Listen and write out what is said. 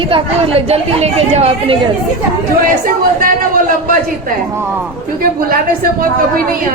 ताको जल्दी लेके जाओ अपने घर। जो ऐसे बोलता है ना, वो लंबा जीता है, क्योंकि बुलाने से मौत कभी नहीं।